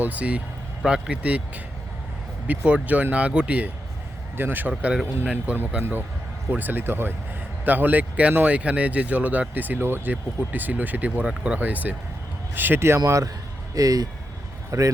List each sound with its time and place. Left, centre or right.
0.0 s speech: right
0.9 s speech: centre
1.1 s speech: right
4.4 s speech: right
5.2 s speech: right
6.5 s speech: right
13.7 s speech: right
14.7 s speech: right